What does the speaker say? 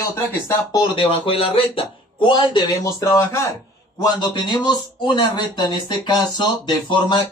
Otra que está por debajo de la recta. ¿Cuál debemos trabajar? Cuando tenemos una recta, en este caso, de forma